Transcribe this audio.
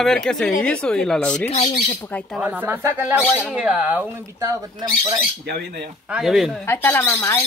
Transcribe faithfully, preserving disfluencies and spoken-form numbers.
A ver qué se hizo y la Laurita. Cállense porque ahí está la mamá. Sácale agua ahí a un invitado que tenemos por ahí. Ya vino ya. Ah, ya vino. Ahí está la mamá.